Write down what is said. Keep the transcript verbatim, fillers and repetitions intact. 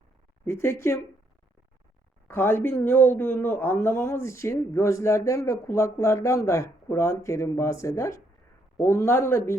Nitekim kalbin ne olduğunu anlamamız için gözlerden ve kulaklardan da Kur'an-ı Kerim bahseder. Onlarla birlikte.